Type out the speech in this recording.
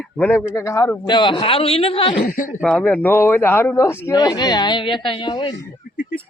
મને એમ કે કંઈક સારું તો સારું ઈને સારું. પણ અમે ન હોય તો સારું ન જ કહેવાય. નહીં, નહીં, અહીંયા બેઠા અહીંયા હોય ને.